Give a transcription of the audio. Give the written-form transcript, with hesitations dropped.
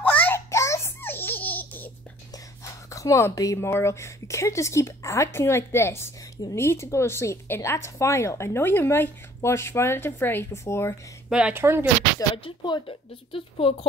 Want to go sleep. Come on, Baby Mario. You can't just keep acting like this. You need to go to sleep, and that's final. I know you might watch Five Nights at Freddy's before, but I turned your just put.